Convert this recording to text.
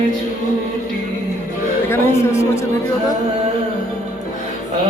এখানেই শেষ করছি ভিডিওটা।